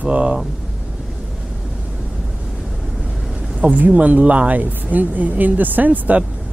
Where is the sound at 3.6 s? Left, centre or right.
Right.